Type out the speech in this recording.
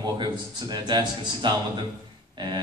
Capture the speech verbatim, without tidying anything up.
Walk over to their desk and sit down with them. Uh,